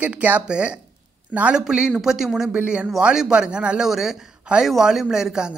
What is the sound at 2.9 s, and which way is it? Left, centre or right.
Speech, centre.